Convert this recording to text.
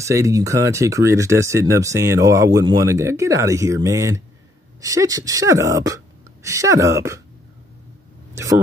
Say to you content creators that's sitting up saying, oh, I wouldn't want to get out of here, man. Shut up. Shut up. For